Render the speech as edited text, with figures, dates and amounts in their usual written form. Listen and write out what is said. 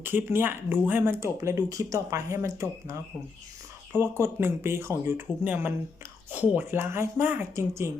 คลิปเนี้ยดูให้มันจบและดูคลิปต่อไปให้มันจบนะครับผม เพราะว่ากฎ1ปีของ YouTube เนี่ยมันโหดร้ายมากจริงๆ